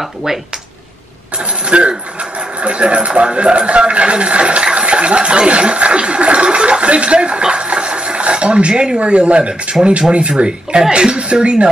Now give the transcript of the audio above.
Up away. Dude. Place your hands behind the back. On January 11th, 2023, at 2:39.